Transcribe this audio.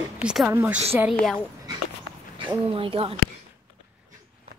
He's got a machete out. Oh my god.